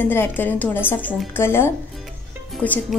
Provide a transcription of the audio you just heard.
अंदर ऐड कर रही हूँ थोड़ा सा फूड कलर, कुछ एक।